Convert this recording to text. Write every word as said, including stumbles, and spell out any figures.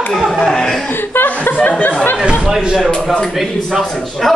Slideshow about making sausage.